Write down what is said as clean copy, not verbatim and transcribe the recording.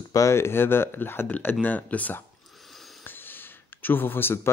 باي، هذا الحد الأدنى للسحب. تشوفوا FaucetPay.